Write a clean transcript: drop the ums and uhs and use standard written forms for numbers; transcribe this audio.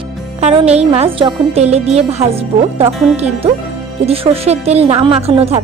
কারণ এই মাছ যখন তেলে দিয়ে ভাজবো তখন কিন্তু যদি সর্ষের তেল না মাখানো থাকে।